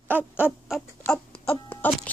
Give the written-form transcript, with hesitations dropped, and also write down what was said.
Up, up, up, up, up, up.